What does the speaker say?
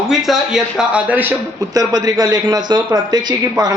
दहावीचा इयत्ता आदर्श उत्तरपत्रिका लेखनाचं प्रात्यक्षिकी पाहणार.